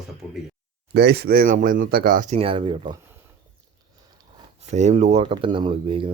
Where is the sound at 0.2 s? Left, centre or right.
Centre.